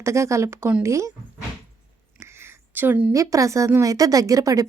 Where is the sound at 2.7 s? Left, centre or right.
Right.